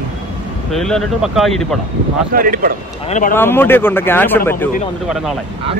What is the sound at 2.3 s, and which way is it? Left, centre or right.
Speech, right.